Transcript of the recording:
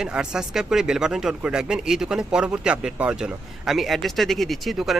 আর subscribe করে bell বাটনটি on করে রাখবেন এই দোকানে পরবর্তী আপডেট পাওয়ার জন্য। আমি অ্যাড্রেসটা দেখিয়ে দিচ্ছি। দোকানের।